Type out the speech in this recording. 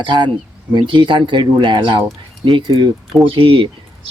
ท่านเหมือนที่ท่านเคยดูแลเรา นี่คือผู้ที่